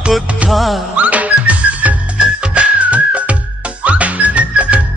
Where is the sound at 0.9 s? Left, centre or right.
Right.